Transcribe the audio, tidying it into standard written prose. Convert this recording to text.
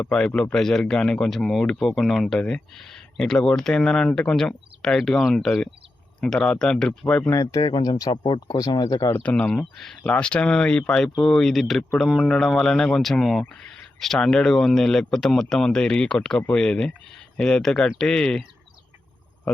పైప్లో pressure కానీ కొంచెం ఊడిపోకుండా ఉంటుంది. ఇట్లా కొడితే ఏంటంటే కొంచెం టైట్గా ఉంటుంది. తర్వాత డ్రిప్ పైప్ని అయితే కొంచెం సపోర్ట్ కోసం అయితే కడుతున్నాము. లాస్ట్ టైం ఈ పైపు ఇది డ్రిప్ ఉండడం వల్లనే కొంచెము స్టాండర్డ్గా ఉంది, లేకపోతే మొత్తం అంతా ఇరిగి కొట్టుకపోయేది. ఇదైతే కట్టి.